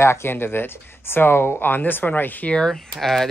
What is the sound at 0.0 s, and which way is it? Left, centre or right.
Speech, left.